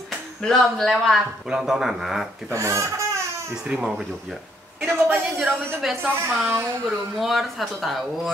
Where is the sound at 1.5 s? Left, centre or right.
Centre.